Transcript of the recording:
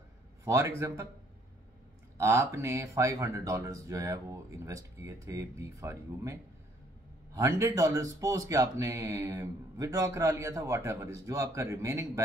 For example, आपने $500 जो है वो इन्वेस्ट किए थे B4U में, $100 सपोज कि आपने विड्रॉ करा लिया था, what ever is, जो आपका रिमेनिंग।